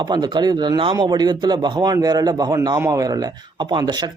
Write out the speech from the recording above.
அப்போ அந்த கலியுக நாம வடிவத்தில் பகவான் வேற இல்லை, பகவான் நாமா வேற இல்லை. அப்போ அந்த சக்தி.